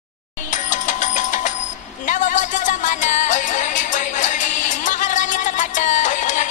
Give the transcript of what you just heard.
नववधूचा मान, महाराणीचा थाट.